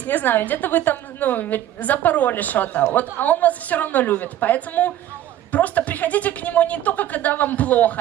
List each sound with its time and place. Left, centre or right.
0.0 s a woman's voice: left